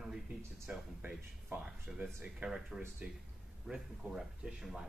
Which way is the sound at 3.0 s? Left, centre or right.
Right.